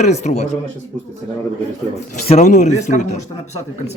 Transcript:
Реєструвати. Може, вона ще спуститься, не треба буде реєструватися. Все одно Ви скаргу реєструйте. можете написати в.